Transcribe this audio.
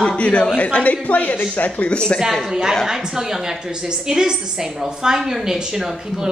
You know, and they play it exactly the same. Exactly. Yeah. I tell young actors this. It is the same role. Find your niche. You know, and people are